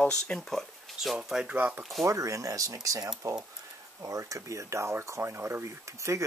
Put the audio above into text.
Pulse input. So if I drop a quarter in as an example, or it could be a dollar coin, however you configure.